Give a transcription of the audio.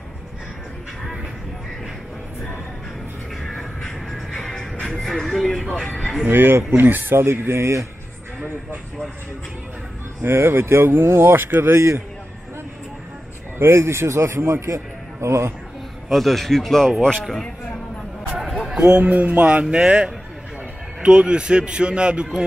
Aí a poliçada que tem aí. É, vai ter algum Oscar aí. Peraí, deixa eu só filmar aqui. Olha lá. Olha, tá escrito lá o Oscar. Como mané, tô decepcionado com